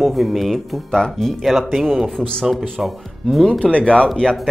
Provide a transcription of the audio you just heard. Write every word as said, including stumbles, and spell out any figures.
movimento, tá? E ela tem uma função, pessoal, muito legal e até